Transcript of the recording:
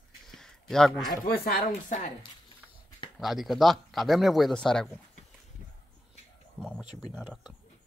Ia gustă. Hai, poți să arunc sare. Adică da, că avem nevoie de sare acum. Mamă, ce bine arată.